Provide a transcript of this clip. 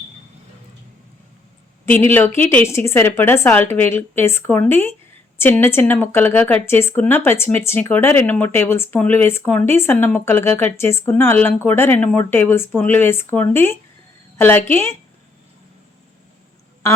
దీనిలోకి టేస్ట్కి సరిపడా సాల్ట్ వేసుకోండి. చిన్న చిన్న ముక్కలుగా కట్ చేసుకున్న పచ్చిమిర్చిని కూడా 2-3 టేబుల్ స్పూన్లు వేసుకోండి. సన్న ముక్కలుగా కట్ చేసుకున్న అల్లం కూడా 2-3 టేబుల్ స్పూన్లు వేసుకోండి. అలాగే.